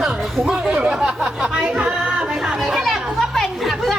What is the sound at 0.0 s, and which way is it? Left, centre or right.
Speech, centre.